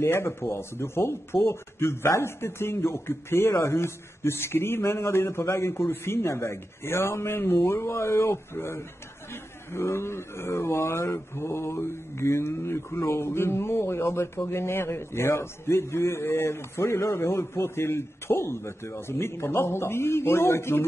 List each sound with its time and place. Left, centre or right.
0.0 s speech: left